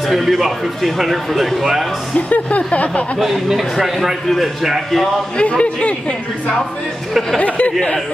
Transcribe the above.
It's going to be about $1,500 for that glass. Cracked right through that jacket. From Jimi Hendrix outfit? Yeah.